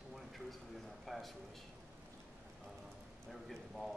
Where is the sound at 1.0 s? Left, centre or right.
Centre.